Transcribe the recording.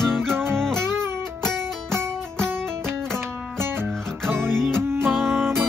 Ago. I call you mama.